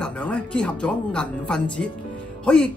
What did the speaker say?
能量咧，結合咗銀分子，可以。